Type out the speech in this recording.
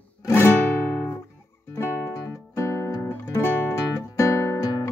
(no speech)